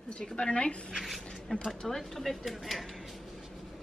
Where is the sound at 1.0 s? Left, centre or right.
Centre.